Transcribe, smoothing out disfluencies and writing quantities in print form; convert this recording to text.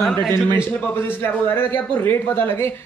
Educational purposes के लिए आपको बता रहे हैं कि आपको रेट पता लगे।